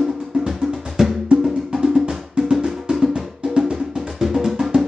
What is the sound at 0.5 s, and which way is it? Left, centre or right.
Music, centre.